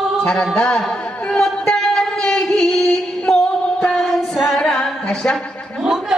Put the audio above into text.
잘한다. 못다한 얘기 못다한 사랑. 다시요.